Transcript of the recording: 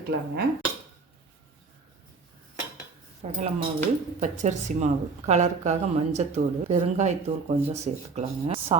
கடலை மாவு, பச்சரிசி மாவு, கலருக்காக மஞ்சத்தூள், பெருங்காயத்தூள் கொஞ்சம் சேர்த்துக்கலாங்க.